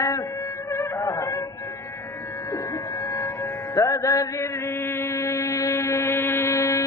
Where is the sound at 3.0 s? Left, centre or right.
Left.